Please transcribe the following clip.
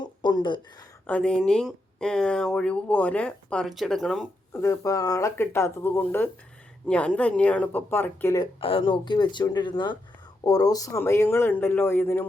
ഉണ്ട്. അതിനി ഒഴിവ് പോലെ പറിച്ചെടുക്കണം. ഇതിപ്പോൾ ആളെ കിട്ടാത്തത് കൊണ്ട് ഞാൻ തന്നെയാണ് ഇപ്പോൾ പറിക്കൽ. നോക്കി വെച്ചുകൊണ്ടിരുന്ന ഓരോ സമയങ്ങളുണ്ടല്ലോ ഇതിന്.